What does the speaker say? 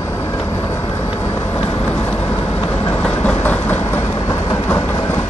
(no speech)